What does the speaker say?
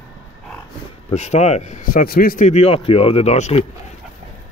Pa šta je? Sad svi ste idioti ovde došli.